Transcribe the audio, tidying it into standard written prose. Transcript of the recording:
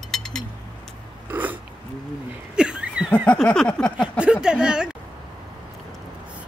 Тур да дагы.